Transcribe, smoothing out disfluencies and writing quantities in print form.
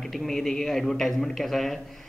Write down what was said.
Marketing में ये देखिएगा एडवर्टाइजमेंट कैसा है।